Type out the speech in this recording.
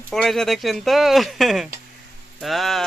পড়েছে দেখছেন তো। হ্যাঁ।